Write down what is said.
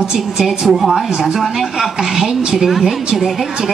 真济厝吼，啊是啥怎按呢？共显一个，显一个，显一个。